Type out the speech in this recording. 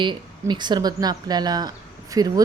मिक्सरमधनं आपल्याला फिरवून.